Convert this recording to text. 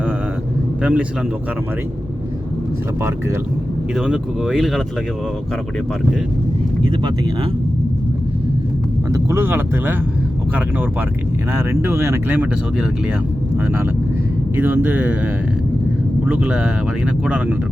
ஃபேமிலிஸில் வந்து உட்கார மாதிரி சில பார்க்குகள். இது வந்து வெயில் காலத்தில் உட்காரக்கூடிய பார்க்கு. இது பார்த்திங்கன்னா அந்த குளிர் காலத்தில் உட்காரக்குன்னு ஒரு பார்க்கு. ஏன்னா ரெண்டு வகையான கிளைமேட்டு சவுதியில் இருக்கு இல்லையா, அதனால் இது வந்து உள்ளுக்குள்ளே பார்த்திங்கன்னா கூடாரங்கள் இருக்கும்.